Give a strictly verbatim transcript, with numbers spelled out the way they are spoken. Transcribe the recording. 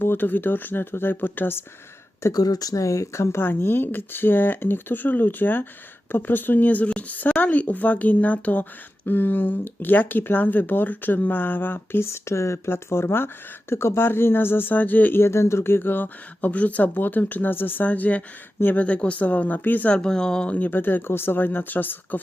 Było to widoczne tutaj podczas tegorocznej kampanii, gdzie niektórzy ludzie po prostu nie zwracali uwagi na to, mm, jaki plan wyborczy ma PiS czy Platforma, tylko bardziej na zasadzie jeden drugiego obrzuca błotem, czy na zasadzie nie będę głosował na PiS albo nie będę głosować na Trzaskowskiego.